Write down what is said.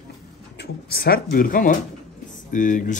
Çok sert bir ırk ama güzel.